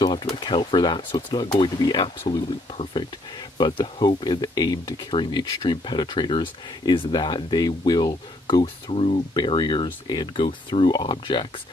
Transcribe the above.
Still have to account for that, so it's not going to be absolutely perfect, but the hope and the aim to carrying the Extreme Penetrators is that they will go through barriers and go through objects.